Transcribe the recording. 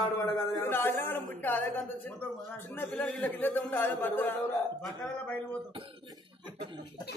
ఆశీర్వాదం పుట్టిన అదే కంత చిన్న పిల్లలకి ఇలా గిల్లెత్త ఉంటే అదే బట్టల బయలు పోతాం.